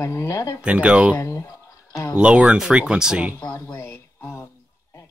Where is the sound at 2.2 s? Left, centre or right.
Centre.